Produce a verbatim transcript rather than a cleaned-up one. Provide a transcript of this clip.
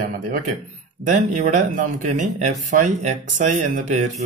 മതി. Okay, then ഇവിടെ നമുക്കിനി F I X I എന്ന പേരിൽ.